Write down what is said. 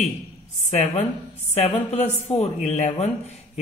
7, 7 plus 4 11.